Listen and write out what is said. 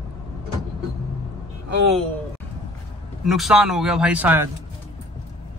ओ नुकसान हो गया भाई शायद।